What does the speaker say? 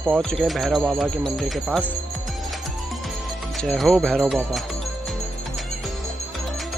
पहुंच चुके हैं भैरव बाबा के मंदिर के पास। जय हो भैरव बाबा।